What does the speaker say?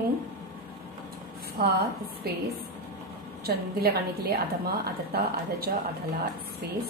फा स्पेस, चंदी लगाने के लिए आधा मा, आधा ता, आधा चा, आधा ला स्पेस।